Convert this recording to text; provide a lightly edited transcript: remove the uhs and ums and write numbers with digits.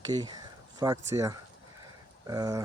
Фракція.